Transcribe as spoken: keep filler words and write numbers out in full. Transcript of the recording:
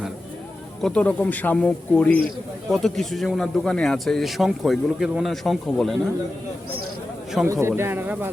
কত রকম শামুক, কড়ি, কত কিছু যে ওনার দোকানে আছে। এই যে শঙ্খ, এগুলোকে মনে হয় শঙ্খ বলে না? শঙ্খ বলে।